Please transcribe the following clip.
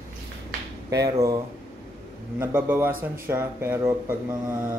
Pero, nababawasan siya, pero pag mga